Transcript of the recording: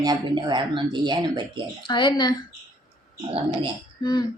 പിന്നെ വേറൊന്നും ചെയ്യാനും പറ്റിയല്ല. അതെന്നെ. അതങ്ങനെയാണ്. ഉം.